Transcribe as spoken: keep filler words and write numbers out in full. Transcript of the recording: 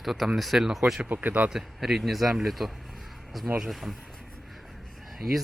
Хто там не сильно хоче покидати рідні землі, то зможе там їздити.